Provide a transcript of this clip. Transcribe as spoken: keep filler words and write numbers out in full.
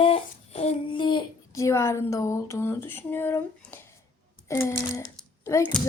elli civarında olduğunu düşünüyorum. Ee, ve güzel.